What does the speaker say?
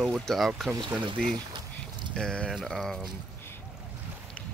What the outcome's going to be, and.